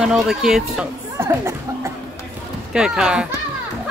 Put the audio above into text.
And all the kids. Go, Cara.